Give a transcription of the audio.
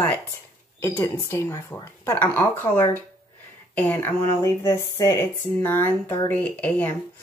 But it didn't stain my floor. But I'm all colored, and I'm going to leave this sit. It's 9:30 a.m.